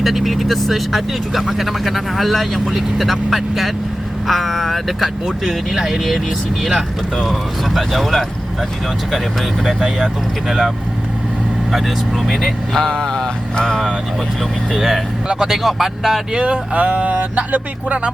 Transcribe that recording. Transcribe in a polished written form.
Tadi bila kita search, ada juga makanan-makanan halal yang boleh kita dapatkan dekat border ni lah, area-area sini lah. Betul. So tak jauh lah. Tadi dia orang cakap daripada kedai tayar tu mungkin dalam ada 10 minit, 5 km eh. Kalau kau tengok bandar dia, nak lebih kurang.